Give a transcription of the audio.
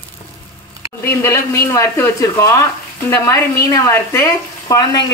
வந்து இந்த அளவுக்கு மீன் வறுத்து வச்சுருக்கோம். இந்த மாதிரி மீனை வறுத்து குழந்தைங்க.